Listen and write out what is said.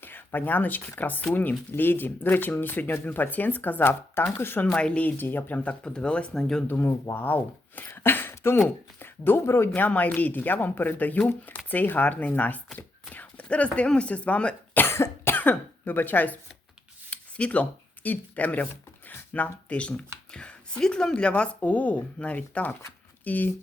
Паняночки, красуні, леді. До речі, мені сьогодні один пацієнт сказав: "Danke schön, my lady". Я прям так подивилась на нього, думаю: "Вау". Тому доброго дня, my lady. Я вам передаю цей гарний настрій. Зараз дивимося з вами, вибачаюсь, світло і темряву на тижні. Світлом для вас, о, навіть так. І